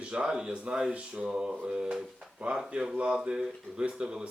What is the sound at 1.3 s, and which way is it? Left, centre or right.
Speech, centre.